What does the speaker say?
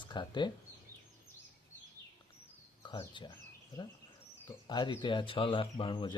ખાતે ખર્ચા, બરાબર. તો આ રીતે આ 6,92,000.